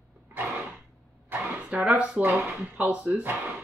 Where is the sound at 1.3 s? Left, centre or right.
Right.